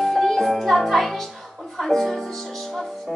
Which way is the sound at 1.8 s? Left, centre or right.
Centre.